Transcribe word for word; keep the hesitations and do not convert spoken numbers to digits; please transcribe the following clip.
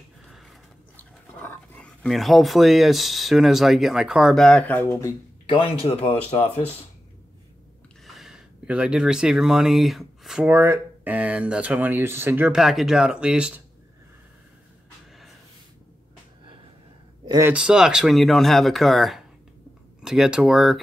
I mean, hopefully, as soon as I get my car back, I will be going to the post office, because I did receive your money for it, and that's what I'm gonna use to send your package out at least. It sucks when you don't have a car to get to work.